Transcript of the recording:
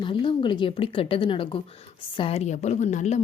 நல்லவங்களுக்கு எப்படி கெட்டது நடக்கும்? சார் எவ்வளவு நல்ல.